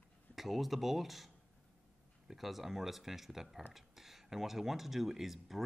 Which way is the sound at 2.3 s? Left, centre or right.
Centre.